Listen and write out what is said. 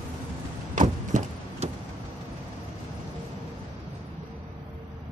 (no speech)